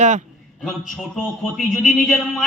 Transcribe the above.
এখন ছোট ক্ষতি যদি নিজের।